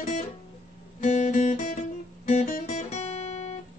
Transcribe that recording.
(no speech)